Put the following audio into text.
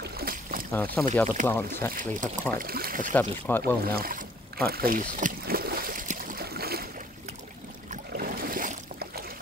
Some of the other plants actually have quite established quite well now. Quite pleased.